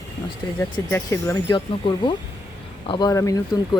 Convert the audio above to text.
নষ্ট হয়ে যাচ্ছে। যাক, সেগুলো আমি যত্ন করব, আবার আমি নতুন করে।